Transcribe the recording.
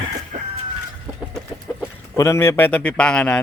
Kunan mi pa itang pipanganan.